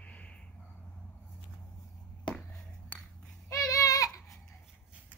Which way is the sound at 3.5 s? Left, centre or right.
Left.